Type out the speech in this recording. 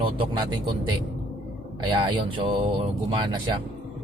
Tinutok natin konti. Kaya ayun, so gumana siya.